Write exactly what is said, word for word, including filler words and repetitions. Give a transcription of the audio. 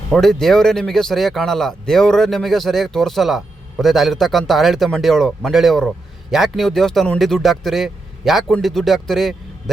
ನೋಡಿ, ದೇವರೇ ನಿಮಗೆ ಸರಿಯಾಗಿ ಕಾಣಲ್ಲ, ದೇವರೇ ನಿಮಗೆ ಸರಿಯಾಗಿ ತೋರಿಸಲ್ಲ, ಗೊತ್ತಾಯ್ತಾ? ಅಲ್ಲಿರ್ತಕ್ಕಂಥ ಆಡಳಿತ ಮಂಡಿಯವರು ಮಂಡಳಿಯವರು ಯಾಕೆ ನೀವು ದೇವಸ್ಥಾನ ಹುಂಡಿ ದುಡ್ಡು ಹಾಕ್ತೀರಿ? ಯಾಕೆ ಹುಂಡಿ ದುಡ್ಡು ಹಾಕ್ತೀರಿ?